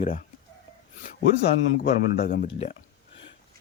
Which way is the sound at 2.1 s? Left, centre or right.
Left.